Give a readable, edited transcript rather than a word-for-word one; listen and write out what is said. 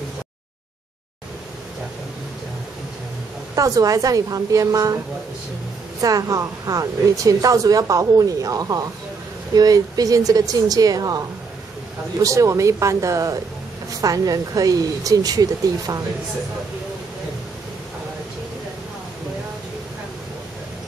道主还在你旁边吗？在哈，好，你请道主要保护你哦哈，因为毕竟这个境界哈，不是我们一般的凡人可以进去的地方。我要去看。